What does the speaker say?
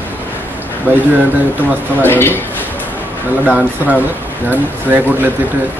ബൈജു ഏതാണ്ട് 8 മാസത്തോളമായുള്ളൂ. നല്ല ഡാൻസറാണ്. ഞാൻ സ്നേഹക്കൂട്ടിലെത്തിയിട്ട്.